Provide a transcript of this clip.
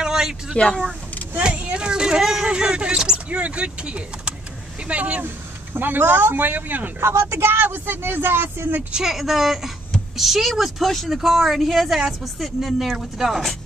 Adelaide to the door. The interweb. You're a good kid. He made him mommy walk from way over yonder. How about the guy was sitting his ass in the chair? She was pushing the car and his ass was sitting in there with the dog.